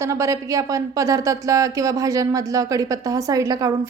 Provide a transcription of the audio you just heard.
बऱ्यापैकी आपण पदार्थातला किंवा भाज्यांमधला कढीपत्ता हा साईडला काढून.